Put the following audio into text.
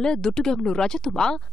දුටුගැමුණු රජතුමා.